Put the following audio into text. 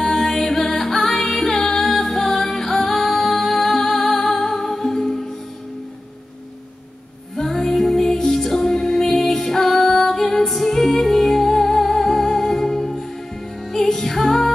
Bleibe einer von euch. Wein nicht um mich, Argentinien. Ich